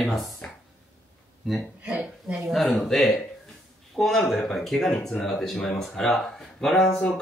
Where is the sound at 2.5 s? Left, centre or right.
Centre.